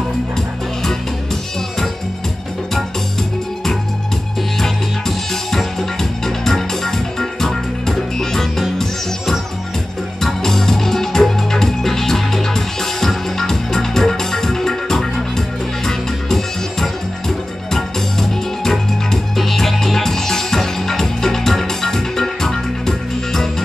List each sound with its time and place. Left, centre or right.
4.6 s music: centre
10.2 s music: centre